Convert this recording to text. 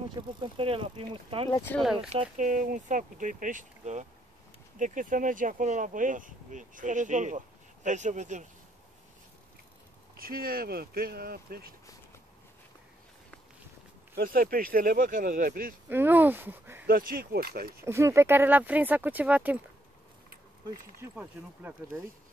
Început cântărea la primul stand, La celălalt. Am lăsat un sac cu doi pești. Da. Decât să mergi acolo la băieți Da, bine. și se rezolvă. Hai să vedem. Ce e, bă? Pește. Ăsta e peștele, bă, care l-ai prins? Nu. Dar ce e cu ăsta aici? Pe care l-a prins acum ceva timp. Păi și ce face? Nu pleacă de aici?